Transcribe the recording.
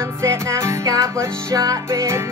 Sunset, night sky, bloodshot, red.